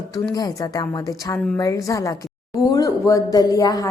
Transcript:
परतून घ्यायचा. त्यामध्ये छान मेल्ट झाला की गूळ व दलिया हा.